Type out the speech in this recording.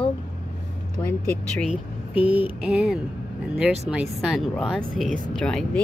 12:23 p.m. And there's my son Ross. He is driving.